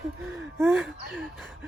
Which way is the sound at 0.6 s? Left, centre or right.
Centre.